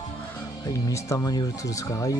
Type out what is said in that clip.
はい、ミスターマニュアルツールスから。